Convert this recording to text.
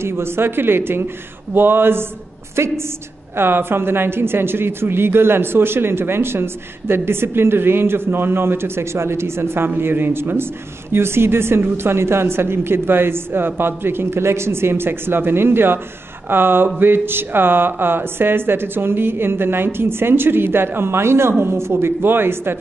Was circulating was fixed from the 19th century through legal and social interventions that disciplined a range of non-normative sexualities and family arrangements. You see this in Ruth Vanita and Salim Kidwai's path-breaking collection, Same-Sex Love in India, which says that it's only in the 19th century that a minor homophobic voice that